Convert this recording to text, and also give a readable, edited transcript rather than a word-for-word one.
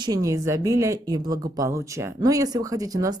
Изобилия и благополучия. Но если вы хотите нас